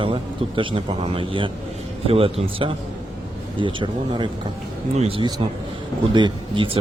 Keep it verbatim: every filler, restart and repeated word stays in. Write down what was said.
Але тут теж непогано. Є філе тунця, є червона рибка. Ну і, звісно, куди діться.